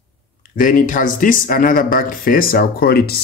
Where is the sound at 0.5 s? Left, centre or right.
Left.